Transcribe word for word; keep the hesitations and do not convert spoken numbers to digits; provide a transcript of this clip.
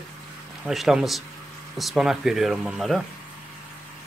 Haşlanmış ıspanak veriyorum bunlara.